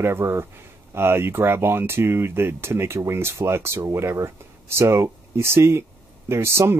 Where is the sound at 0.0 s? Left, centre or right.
Right.